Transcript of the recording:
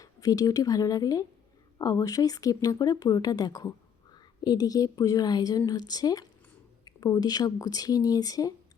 ভিডিওটি ভালো লাগলে অবশ্যই স্কিপ না করে পুরোটা দেখো। এদিকে পুজোর আয়োজন হচ্ছে, বৌদি সব গুছিয়ে নিয়েছে।